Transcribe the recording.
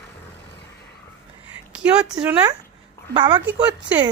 কি হচ্ছে সোনা? বাবা কি করছে?